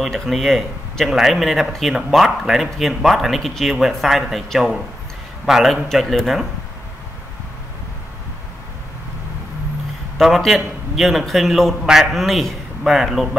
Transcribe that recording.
ដូចតែគ្នាឯង។ អញ្ចឹងកន្លែងមានន័យថាប្រធានបទ កន្លែងនេះប្រធានបទ អានេះគឺជា website ដែលត្រូវចូល។ បាទ ឥឡូវខ្ញុំចុចលើហ្នឹងតមកទៀត យើងនឹងឃើញ load បែបនេះ។ បាទ load។